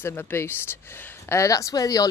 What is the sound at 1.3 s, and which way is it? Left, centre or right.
Speech, left.